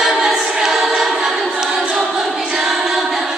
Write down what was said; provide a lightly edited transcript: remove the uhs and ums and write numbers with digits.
Mess around, I'm having fun, don't put me down, I'll never.